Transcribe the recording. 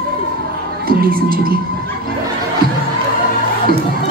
तुम नहीं समझोगे।